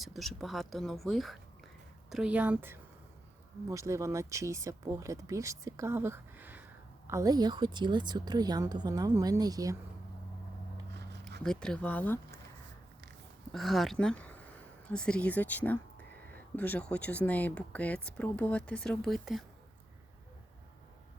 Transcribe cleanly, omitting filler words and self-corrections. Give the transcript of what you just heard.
Дуже багато нових троянд, можливо, на чийсь погляд більш цікавих. Але я хотіла цю троянду, вона в мене є. Витривала, гарна, зрізочна. Дуже хочу з неї букет спробувати зробити.